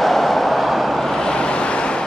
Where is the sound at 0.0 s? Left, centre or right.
Centre.